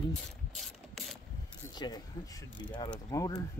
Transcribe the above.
Okay, that should be out of the motor.